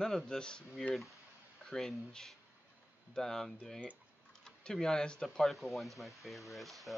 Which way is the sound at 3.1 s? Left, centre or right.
Centre.